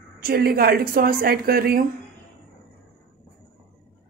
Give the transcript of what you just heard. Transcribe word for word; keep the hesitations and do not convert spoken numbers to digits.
Chilli garlic sauce add कर रही हूँ।